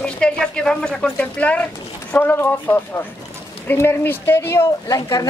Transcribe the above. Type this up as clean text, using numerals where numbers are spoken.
Misterios que vamos a contemplar son los gozosos. Primer misterio, la encarnación.